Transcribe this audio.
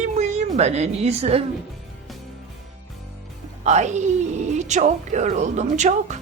Uyuyayım ben en iyisi. Ay çok yoruldum çok.